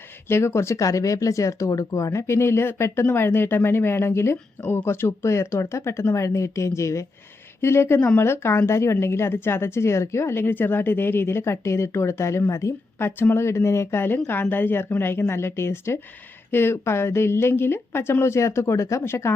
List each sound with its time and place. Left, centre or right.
0.3 s a woman's voice: left
13.1 s speech: left